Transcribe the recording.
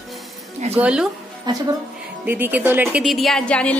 गोलू, अच्छा करो। दीदी के दो लड़के, दीदी आज जाने।